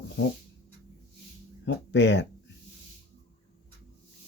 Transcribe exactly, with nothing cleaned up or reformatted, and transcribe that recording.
หก หกแปด